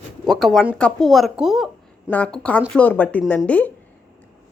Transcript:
ఒక 1 కప్పు వరకు నాకు కార్న్ఫ్లోర్ పట్టిందండి.